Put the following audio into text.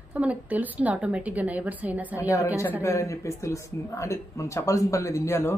So మనకు తెలుస్తుంది ఆటోమేటిక్గా, నైబర్స్ అయినా సరే, అంటే ఎవరైనా ఎవరికైనా సరే. చనిపోయారని చెప్పేసి తెలుస్తుంది. అంటే మనం చెప్పాల్సిన పని లేదు ఇండియాలో.